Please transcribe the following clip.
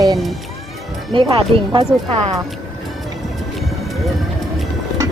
น นี่ค่ะ ดิ่งพระสุธา